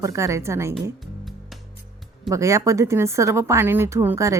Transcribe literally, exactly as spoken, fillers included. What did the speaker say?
करायचा नाही आहे. बघा, या पद्धतीने सर्व पाणी निथळून करायचं.